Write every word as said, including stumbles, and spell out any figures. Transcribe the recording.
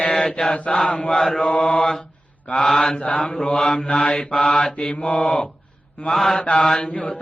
จะสังวโร การสำรวมในปาติโมกข์มาตัญญุ